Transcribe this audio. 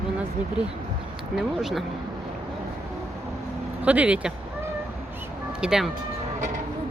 У нас в Дніпрі не можна. Ходи, Вітя. Ідемо.